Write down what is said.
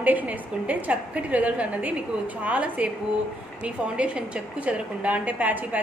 Foundation వేసుకుంటే చక్కటి result అన్నది మీకు చాలాసేపు మీ ఫౌండేషన్ చెక్కు చెదరకుండా, అంటే ప్యాచీ.